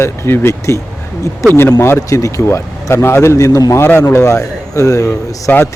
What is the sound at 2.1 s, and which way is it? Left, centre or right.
Speech, left.